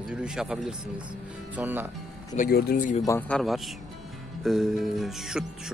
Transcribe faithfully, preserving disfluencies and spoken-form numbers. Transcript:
Yürüyüş yapabilirsiniz. Sonra şurada gördüğünüz gibi banklar var. Ee, şu, şu.